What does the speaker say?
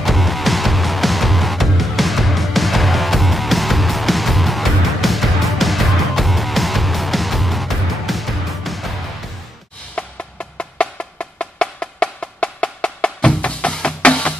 (no speech)